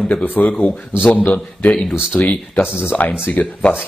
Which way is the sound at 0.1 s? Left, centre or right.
Left.